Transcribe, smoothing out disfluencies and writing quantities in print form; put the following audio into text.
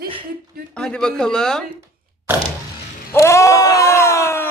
Hadi bakalım. Oo!